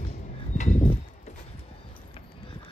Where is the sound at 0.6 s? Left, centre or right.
Left.